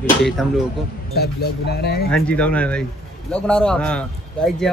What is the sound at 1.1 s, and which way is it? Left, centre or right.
Speech, left.